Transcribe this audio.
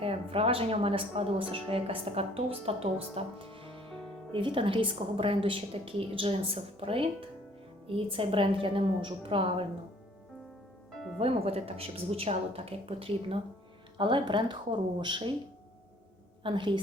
Враження у мене складалося, що я якась така товста-товста. І від англійського бренду ще такі джинси в принт. І цей бренд я не можу правильно вимовити так, щоб звучало так, як потрібно. Але бренд хороший, англійський.